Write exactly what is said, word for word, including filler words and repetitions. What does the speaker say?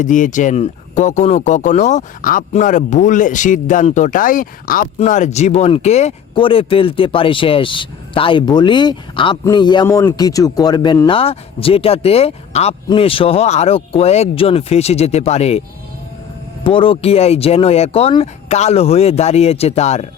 দিয়েছেন। কখনো কখনো আপনার ভুল সিদ্ধান্তটাই আপনার জীবনকে করে ফেলতে পারে শেষ। তাই বলি, আপনি এমন কিছু করবেন না যেটাতে আপনি সহ আরও কয়েকজন ফেঁসে যেতে পারে। পরকীয়াই যেন এখন কাল হয়ে দাঁড়িয়েছে তার।